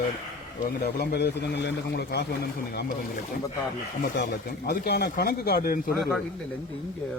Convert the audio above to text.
எங்கட புலம்பெயர் பிரதேசங்கள்லேருந்து உங்களுக்கு காசு வந்தேன்னு சொன்னீங்க, 55 லட்சம், 56 லட்சம். 56 லட்சம். அதுக்கான கணக்கு கார்டுன்னு சொல்லி இல்லை, இங்கே.